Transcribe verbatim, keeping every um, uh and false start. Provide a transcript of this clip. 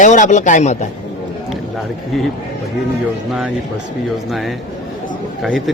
यावर आपलं काय मत आहे? लाडकी बहीण योजना ही फसवी योजना आहे. काहीतरी.